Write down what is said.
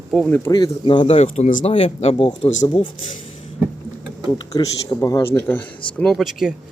Повний привід, нагадаю, хто не знає або хтось забув. Тут кришечка багажника з кнопочки.